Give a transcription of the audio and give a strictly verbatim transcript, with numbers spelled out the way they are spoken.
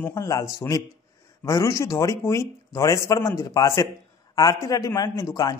મોહનલાલ સોની. ભરૂચ ધોળીકુઈ ધોળેશ્વર મંદિર પાસે આરતી રેડીમેડની દુકાન.